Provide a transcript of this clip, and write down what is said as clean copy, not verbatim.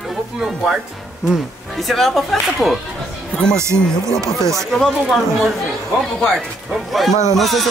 Eu vou pro meu quarto. E você vai lá pra festa, pô. Como assim? Eu vou lá pra festa. Eu vou pro quarto, amor. Vamos pro quarto. Vamos pro quarto. Mano, eu não sei se